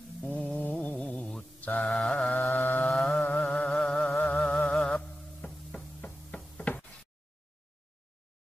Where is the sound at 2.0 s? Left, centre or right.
Centre.